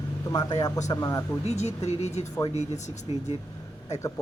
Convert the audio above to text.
Tumataya po sa mga 2 digit, 3 digit, 4 digit, 6 digit. Ito po.